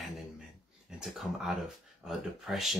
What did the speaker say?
Abandonment and to come out of depression.